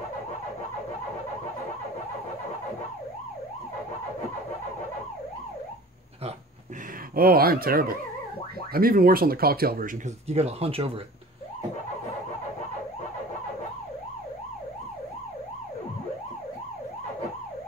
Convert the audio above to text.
Oh, I'm terrible. I'm even worse on the cocktail version because you got to hunch over it.